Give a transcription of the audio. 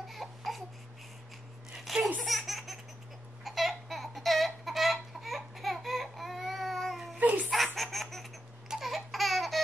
Face. Face.